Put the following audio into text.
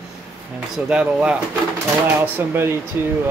And so that'll allow somebody to